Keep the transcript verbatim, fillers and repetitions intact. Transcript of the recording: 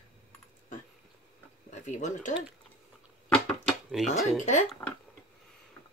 Whatever you want to do. I don't Eat it. care.